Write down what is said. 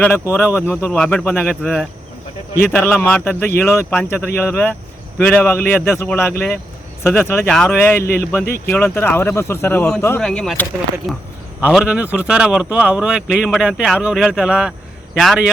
ಹೋದ್ರೆ ಒಂದು ಒಂದು ವಾಮಿಟ್ ಬಂದಂಗಾಯ್ತದೆ. ಈ ಥರ ಎಲ್ಲ ಮಾಡ್ತಾ ಇದ್ದ ಹೇಳೋ ಪಂಚಾಯತ್ ಹೇಳಿದ್ರೆ PDO ಆಗಲಿ, ಅಧ್ಯಕ್ಷರುಗಳಾಗಲಿ, ಸದಸ್ಯರುಗಳಾಗಲಿ ಯಾರೇ ಇಲ್ಲಿ ಇಲ್ಲಿ ಬಂದು ಕೇಳೋಂತಾರೆ. ಅವರೇ ಬಂದು ಸುರ್ಸಾರ ಹೊರತು ಹಂಗೆ ಮಾತಾಡ್ತಾ ಮಾತಾಡ್ತೀನಿ. ಅವ್ರ ಸುರ್ಸಾರ ಹೊರತು ಅವರು ಕ್ಲೀನ್ ಮಾಡಿ ಅಂತ ಯಾರಿಗೂ ಅವ್ರು ಹೇಳ್ತಾಯಿಲ್ಲ. ಯಾರು.